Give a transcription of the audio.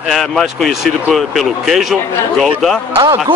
É mais conhecido pelo queijo Gouda. Ah,